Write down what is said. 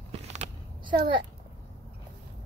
So.